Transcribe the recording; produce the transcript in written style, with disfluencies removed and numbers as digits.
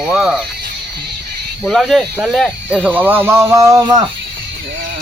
બોલાવજે લાલ લે. એ સો બાબા, મા મા મા.